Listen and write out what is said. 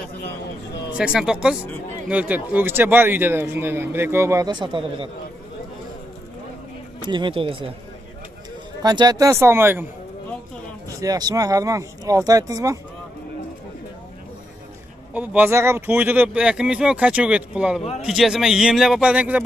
89 04. O'gizcha bor uyda da shundaydan. Bir ikkovi borda sotadi bular. Telefon etaverasizlar. Qancha aytdingiz? Assalomu alaykum. Ishlar yaxshimi? Harman. 6 aytdingizmi? Bu bozorga to'ydirib akilmaysizmi, kachok etib bo'ladi bu. Kechasi men yemlab olib.